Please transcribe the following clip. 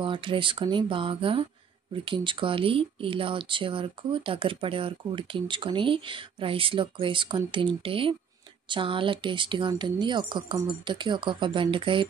Water వేసుకొని బాగా ఉడికించుకోవాలి. ఇలా వచ్చే వరకు, దగ్గర పడే వరకు ఉడికించుకొని రైస్లోకి వేసుకొని తింటే చాలా టేస్టీగా ఉంటుంది. ఒక్కొక్క ముద్దకి ఒక్కొక్క బెండకాయ.